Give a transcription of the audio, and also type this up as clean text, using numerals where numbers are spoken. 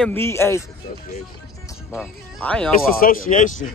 NBA. Association. Bro, I ain't It's association.